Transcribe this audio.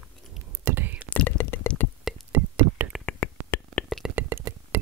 Today.